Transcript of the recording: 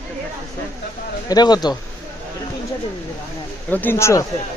এটা কত? এটা 300।